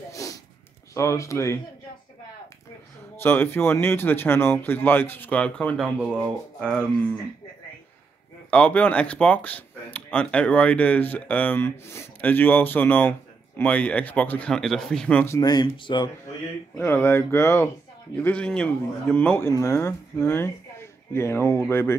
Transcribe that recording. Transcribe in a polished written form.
So obviously, so if you are new to the channel, please like, subscribe, comment down below. I'll be on Xbox, on Outriders. As you also know, my Xbox account is a female's name, so look at that girl. You're losing your moat in there, right? You're getting old, baby.